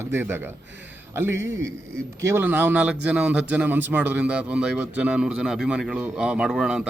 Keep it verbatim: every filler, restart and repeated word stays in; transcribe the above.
ಆಗದೇ ಇದ್ದಾಗ ಅಲ್ಲಿ ಕೇವಲ ನಾವು ನಾಲ್ಕು ಜನ, ಒಂದು ಹತ್ತು ಜನ ಮನ್ಸು ಮಾಡೋದ್ರಿಂದ ಅಥವಾ ಒಂದು ಐವತ್ತು ಜನ, ನೂರು ಜನ ಅಭಿಮಾನಿಗಳು ಆ, ಮಾಡ್ಬೋಣ ಅಂತ.